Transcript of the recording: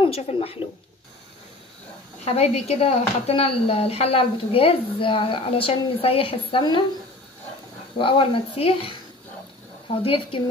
ونشوف المحلول. حبايبي كده حطينا الحلة على البوتاجاز علشان نسيح السمنة، وأول ما تسيح هضيف كمية.